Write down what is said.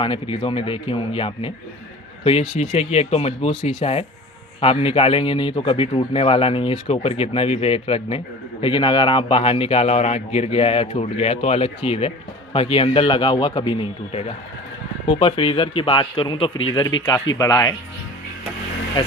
पुराने फ्रीज़ों में देखी होंगी आपने। तो ये शीशे की एक तो मजबूत शीशा है, आप निकालेंगे नहीं तो कभी टूटने वाला नहीं है, इसके ऊपर कितना भी वेट रख दें। लेकिन अगर आप बाहर निकाला और आँख गिर गया या छूट गया तो अलग चीज़ है, बाकी अंदर लगा हुआ कभी नहीं टूटेगा। ऊपर फ्रीज़र की बात करूँ तो फ्रीज़र भी काफ़ी बड़ा है।